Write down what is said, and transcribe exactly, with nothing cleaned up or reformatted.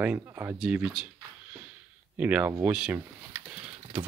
А девять или А восемь.